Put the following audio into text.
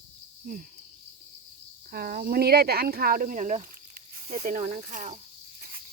ขาวมื้อนี้ได้แต่อันขาวเด้วยพี่น้องเด้อ ได้แต่หนอนอันขาว